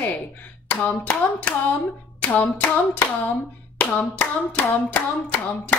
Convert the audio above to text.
Tom, Tom, Tom, Tom, Tom, Tom, Tom, Tom, Tom, Tom, Tom, Tom.